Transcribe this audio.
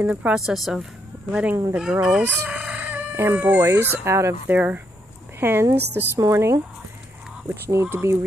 In the process of letting the girls and boys out of their pens this morning, which need to be